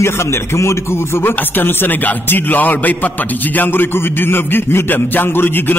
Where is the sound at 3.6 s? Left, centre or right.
Left.